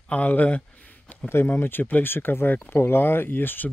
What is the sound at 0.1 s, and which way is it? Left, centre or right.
Speech, left.